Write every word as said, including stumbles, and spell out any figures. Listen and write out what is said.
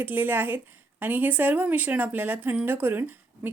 घेतलेले आहेत आणि हे सर्व मिश्रण आपल्याला थंड करून.